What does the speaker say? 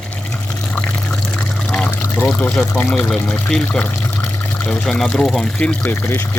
А, бруд уже помили ми фільтр. Це вже на другому фільтрі трішки.